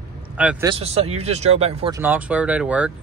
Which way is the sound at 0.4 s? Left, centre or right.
Centre.